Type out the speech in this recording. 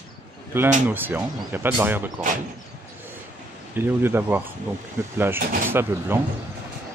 Plein océan, donc il n'y a pas de barrière de corail. Et au lieu d'avoir donc une plage de sable blanc,